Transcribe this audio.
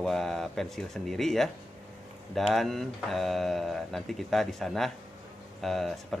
Pensil sendiri ya. Dan nanti kita di sana seperti.